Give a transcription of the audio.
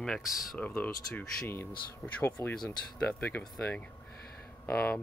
Mix of those two sheens, which hopefully isn't that big of a thing.